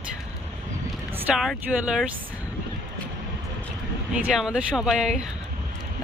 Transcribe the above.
Star jewellers, এই যে আমাদের সবাই।